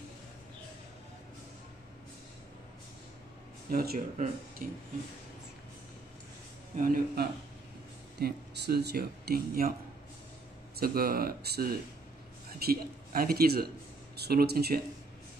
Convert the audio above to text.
192.162.49.1，这个是 IP 地址，输入正确。